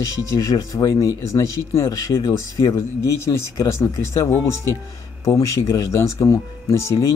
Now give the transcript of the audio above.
Защите жертв войны значительно расширил сферу деятельности Красного Креста в области помощи гражданскому населению.